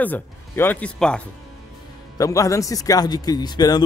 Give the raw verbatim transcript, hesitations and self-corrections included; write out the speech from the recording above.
E olha que espaço. Estamos guardando esses carros de, esperando.